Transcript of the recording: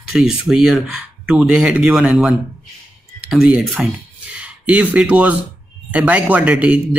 3. So here 2 they had given and 1 we had find. If it was a biquadratic,